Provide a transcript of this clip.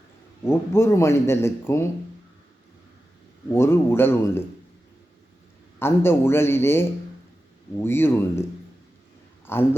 ஒவ்வொரு மனிதனுக்கும் ஒரு உடல் உண்டு. அந்த உடலிலே உயிர் உண்டு. அந்த.